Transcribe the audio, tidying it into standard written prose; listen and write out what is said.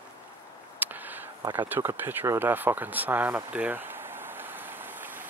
Like I took a picture of that fucking sign up there.